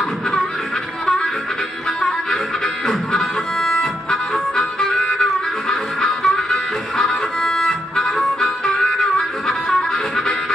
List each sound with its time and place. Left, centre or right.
1.0 s music: centre
2.0 s harmonica: centre